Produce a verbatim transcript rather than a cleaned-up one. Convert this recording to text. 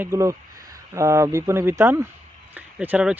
অনেকগুলো বিপণী বিতান। এছাড়া রয়েছে।